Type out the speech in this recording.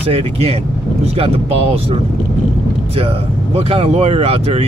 Say it again. Who's got the balls to what kind of lawyer out there?